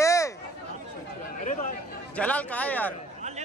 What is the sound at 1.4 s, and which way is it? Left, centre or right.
Speech, left.